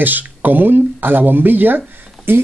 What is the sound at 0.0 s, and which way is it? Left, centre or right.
Speech, right.